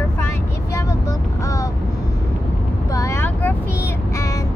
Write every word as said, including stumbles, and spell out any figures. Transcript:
Find if you have a book of biography and.